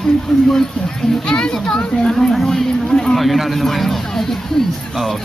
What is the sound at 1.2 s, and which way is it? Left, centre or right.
Speech, centre.